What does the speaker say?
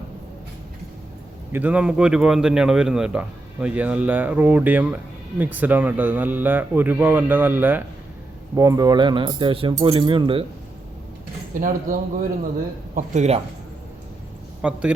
ഇത് നമുക്ക് 1 പവൻ തന്നെയാണ് വരുന്നത് കേട്ടോ. നോക്കിയാൽ നല്ല റോഡിയം മിക്സഡ് ആണ് കേട്ടോ. അത് നല്ല 1 പവന്റെ നല്ല ബോംബെ വളയാണ്. അത്യാവശ്യം പൊലിമയുണ്ട്. പിന്നെ അടുത്ത് നമുക്ക് വരുന്നത് 10 ഗ്രാം. 10.